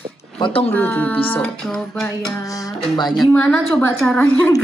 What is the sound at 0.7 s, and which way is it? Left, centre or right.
Speech, centre.